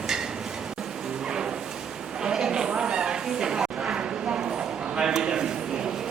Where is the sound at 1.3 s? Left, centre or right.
Centre.